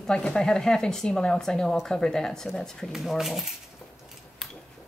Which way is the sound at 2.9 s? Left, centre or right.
Centre.